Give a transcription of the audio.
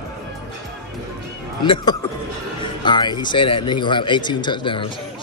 No. All right, he said that, and then he gonna have 18 touchdowns.